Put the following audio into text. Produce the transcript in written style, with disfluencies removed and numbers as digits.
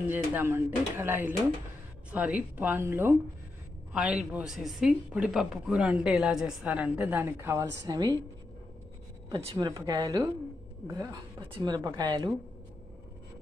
ఏం చేద్దామంటే కడాయిలో పాన్లో ఆయిల్ పోసేసి పొడిపప్పు కూర అంటే ఎలా చేస్తారంటే దానికి కావాల్సినవి పచ్చిమిరపకాయలు.